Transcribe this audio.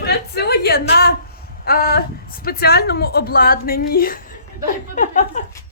Працює на спеціальному обладнанні. Дай подивитися.